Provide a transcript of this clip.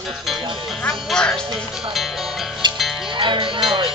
I'm worse. I already know.